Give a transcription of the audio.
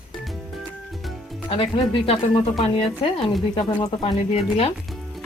আর এখানে 2 কাপের মতো পানি আছে, আমি 2 কাপের মতো পানি দিয়ে দিলাম।